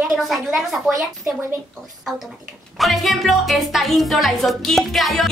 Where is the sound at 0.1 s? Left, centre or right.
Centre.